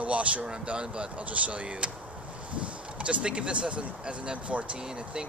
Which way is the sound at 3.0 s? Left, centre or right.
Right.